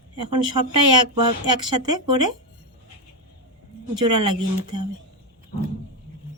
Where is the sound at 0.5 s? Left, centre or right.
Right.